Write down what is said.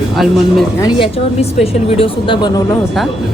Almond milk आणि याच्यावर मी special व्हिडिओसुद्धा बनवला होता.